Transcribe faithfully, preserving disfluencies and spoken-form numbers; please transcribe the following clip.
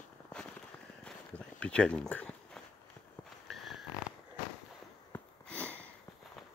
Печальненько.